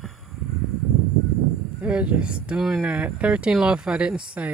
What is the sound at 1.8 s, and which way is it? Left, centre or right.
Speech, right.